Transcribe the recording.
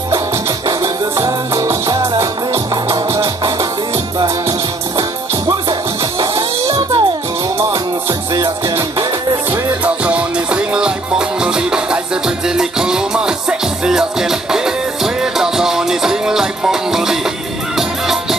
And when the sun goes down, I'll make you wanna feel fine. What was that? Woman, sexy as can be, sweet as honey, sting like bumblebee. I say pretty little woman, sexy as can be, sweet as honey, sting like bumblebee.